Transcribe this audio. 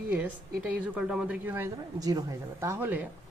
এটা is equal to আমাদের কি হয়ে যাবে? জিরো হয়ে যাবে। তাহলে